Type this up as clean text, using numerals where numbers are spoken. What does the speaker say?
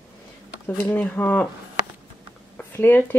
Så vill ni ha fler tips.